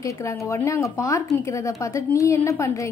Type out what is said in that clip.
கேட்குறாங்க. உடனே அங்கே பார்க் நிற்கிறத பார்த்துட்டு நீ என்ன பண்ணுற?